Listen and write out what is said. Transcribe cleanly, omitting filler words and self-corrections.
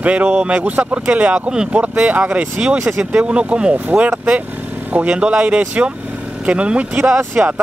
Pero me gusta porque le da como un porte agresivo y se siente uno como fuerte cogiendo la dirección, que no es muy tirada hacia atrás.